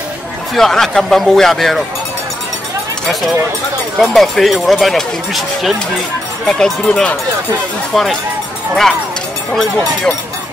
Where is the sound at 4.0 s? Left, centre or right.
Centre.